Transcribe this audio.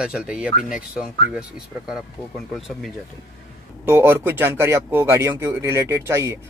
चलता है। ये अभी next song, previous, इस प्रकार आपको कंट्रोल सब मिल जाते हैं। तो और कुछ जानकारी आपको गाड़ियों के रिलेटेड चाहिए।